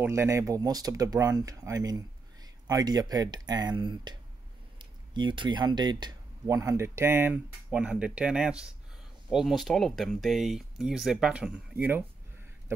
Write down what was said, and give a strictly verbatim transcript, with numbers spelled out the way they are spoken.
Lenovo, most of the brand, I mean IdeaPad and U three hundred, one hundred ten, one hundred ten S, almost all of them, they use a button, you know. The